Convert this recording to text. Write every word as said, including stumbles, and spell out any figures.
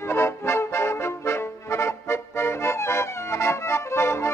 (no speech)